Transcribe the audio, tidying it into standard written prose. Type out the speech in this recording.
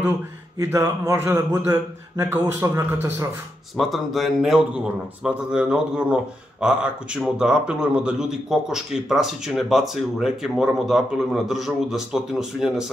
I da može da bude neka uslovna katastrofa. Smatram da je neodgovorno. Smatram da je neodgovorno, a ako ćemo da apelujemo da ljudi kokoške i prasiće ne bacaju u reke, moramo da apelujemo na državu da stotinu svinja ne